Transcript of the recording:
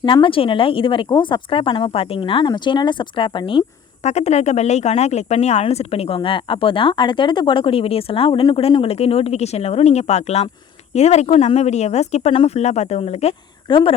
நம்ம சேனலை இது வரைக்கும் சப்ஸ்கிரைப் பண்ணாமல் பார்த்தீங்கன்னா நம்ம சேனலை சப்ஸ்கிரைப் பண்ணி பக்கத்தில் இருக்க பெல் ஐக்கானை கிளிக் பண்ணி ஆல்னு செட் பண்ணிக்கோங்க. அப்போ தான் அடுத்தடுத்து போடக்கூடிய வீடியோஸ் எல்லாம் உடனுக்குடன் உங்களுக்கு நோட்டிஃபிகேஷனில் வரும், நீங்கள் பார்க்கலாம். இது வரைக்கும் நம்ம வீடியோவை ஸ்கிப் பண்ணாமல் ஃபுல்லாக பார்த்தவங்களுக்கு ரொம்ப.